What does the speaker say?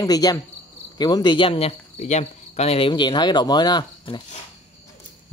Tì dăm, kiểu bấm tì dăm nha, tì dăm. Con này thì cũng chị thấy cái độ mới đó này.